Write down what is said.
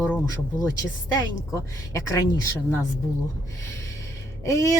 Щоб було чистенько, як раніше в нас було. І